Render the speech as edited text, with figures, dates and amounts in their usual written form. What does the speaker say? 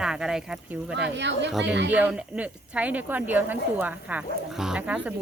น้าก็ได้ขัดผิวก็ได้ ครับ หนึ่งเดียวหนึ่งใช้ในก้อนเดียวทั้งตัวค่ะ ครับ นะคะสบู่